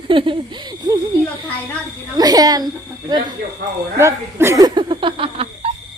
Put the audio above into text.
ที่รถไทยเนาะที่เนาะ แมน มันจะเกี่ยวเข้านะ รถ